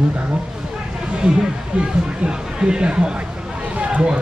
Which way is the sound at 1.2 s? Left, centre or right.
Right.